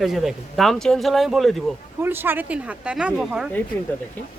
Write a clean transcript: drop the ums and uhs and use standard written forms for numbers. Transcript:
এই যে দেখেন, দাম চেঞ্জ হলে আমি বলে দিব। ফুল 3.5 হাত, তাই না? বহর। এই প্রিন্টটা দেখেন।